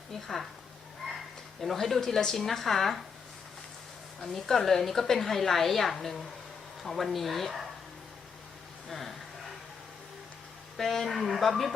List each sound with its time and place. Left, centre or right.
0.1 s speech: centre
1.6 s speech: centre
4.2 s a woman's voice: centre
8.9 s speech: centre
10.8 s a woman's voice: centre